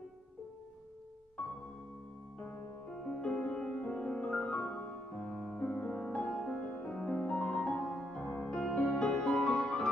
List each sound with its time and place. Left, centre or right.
2.3 s music: centre
6.2 s music: centre
6.6 s music: left